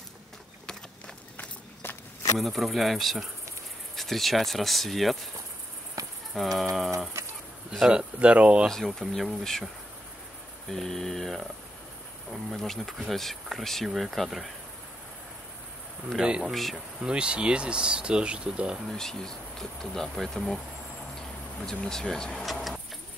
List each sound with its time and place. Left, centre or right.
1.3 s walk: left
2.3 s speech: centre
6.0 s cricket: right
6.3 s speech: centre
7.2 s bird: right
7.9 s speech: centre
8.6 s speech: centre
10.7 s speech: centre
12.4 s speech: centre
16.4 s speech: centre
17.0 s speech: centre
18.9 s speech: centre
22.4 s vehicle: centre